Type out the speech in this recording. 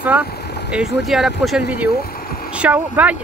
Fin. Et je vous dis à la prochaine vidéo. Ciao, bye.